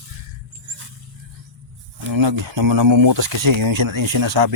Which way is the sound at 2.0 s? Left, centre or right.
Right.